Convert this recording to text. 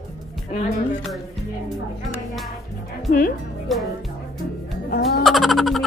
Hmm?